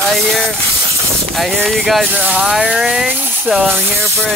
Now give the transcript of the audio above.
I hear you guys are hiring, so I'm here for a